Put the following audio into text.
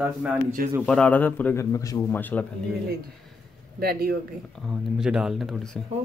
मैं नीचे से ऊपर आ रहा था, पूरे घर में खुशबू माशाल्लाह फैली हुई है। रेडी हो गई। हाँ नहीं, मुझे डालने थोड़ी सी।